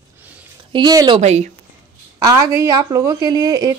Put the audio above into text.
ये लो भाई, आ गई आप लोगों के लिए एक।